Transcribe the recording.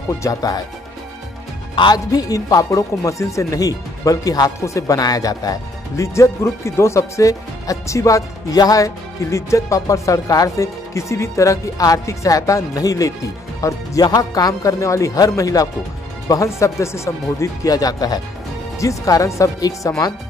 को जाता है। आज भी इन पापड़ों को मशीन से नहीं बल्कि हाथों से बनाया जाता है। लिज्जत ग्रुप की दो सबसे अच्छी बात यह है कि लिज्जत पापड़ सरकार से किसी भी तरह की आर्थिक सहायता नहीं लेती और यहाँ काम करने वाली हर महिला को बहन शब्द से संबोधित किया जाता है, जिस कारण सब एक समान।